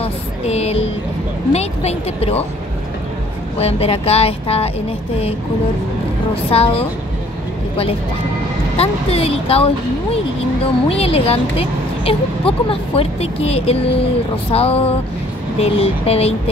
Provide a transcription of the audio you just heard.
El Mate 20 Pro. Pueden ver acá, está en este color rosado, el cual es bastante delicado, es muy lindo, muy elegante. Es un poco más fuerte que el rosado del P20.